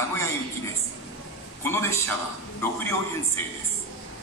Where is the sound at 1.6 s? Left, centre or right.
Centre.